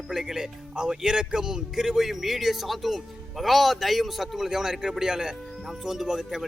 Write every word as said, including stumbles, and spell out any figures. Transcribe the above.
பிள்ளைகளே, அவர் இரக்கமும் கிருபையும் நீடிய சாந்தமும் மகா தயவும் சத்துமுள்ள தேவனா இருக்கிறபடியால நாம் சோர்ந்து போக தேவை.